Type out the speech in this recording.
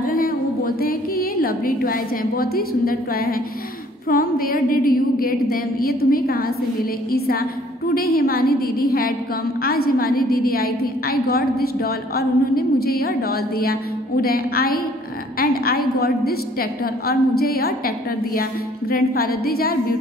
हैं वो बोलते हैं कि ये लवली टॉयज हैं, बहुत ही सुंदर टॉय हैं। From where did you get them? ये तुम्हें कहाँ से मिले? ईशा, टुडे हिमानी दीदी हैड कम, आज हिमानी दीदी आई थी। I got this doll, और उन्होंने मुझे यह डॉल दिया। Uday, I got this tractor, और मुझे यह ट्रैक्टर दिया। Grandfather, these are.